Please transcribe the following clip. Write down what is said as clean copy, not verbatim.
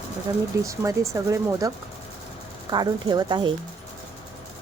बघा, मी डिशमध्ये सगळे मोदक काढून ठेवत आहे.